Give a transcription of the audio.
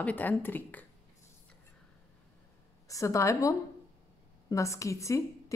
En trik. Sedaj bom na skici.